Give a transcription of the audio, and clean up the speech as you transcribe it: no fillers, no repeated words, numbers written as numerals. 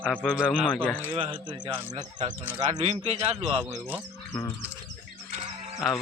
આ પરબા ઉમાં ગયા. એવા હતું કે આમ નથી થતું, આડું એમ કે આડું આવું એવું. આ.